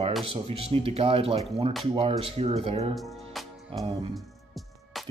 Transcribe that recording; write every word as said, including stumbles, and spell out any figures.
Wires. So if you just need to guide like one or two wires here or there, um,